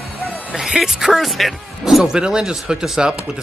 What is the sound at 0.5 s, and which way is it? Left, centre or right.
Speech, centre.